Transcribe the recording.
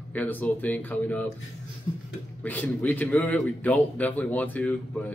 We have this little thing coming up. We can move it. We don't definitely want to, but.